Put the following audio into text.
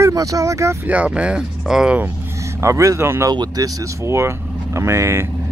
Pretty much all I got for y'all, man. I really don't know what this is for. I mean,